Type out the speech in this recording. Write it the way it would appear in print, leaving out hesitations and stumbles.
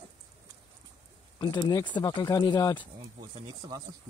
Und der nächste Wackelkandidat. Und wo ist der nächste? Was?